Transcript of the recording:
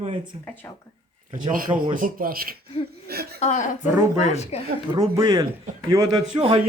Качалка. Качалка ось. Лупашка. А, це Рубель. Лупашка? Рубель. І от від цього є.